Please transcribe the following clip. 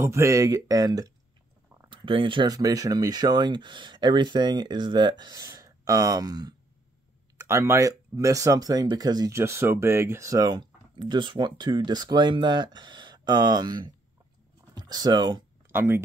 big, and during the transformation of me showing everything is that I might miss something because he's just so big. So just want to disclaim that. So I'm going to